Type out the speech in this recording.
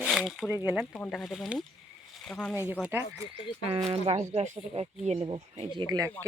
করে গেলাম, তখন দেখাতে পারিনি। তখন আমি এই যে কটা বাঁশ গাছের ইয়ে নেবো, এই যে এগুলো।